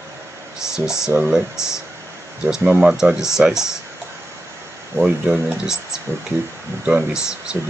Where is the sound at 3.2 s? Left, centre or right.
Centre.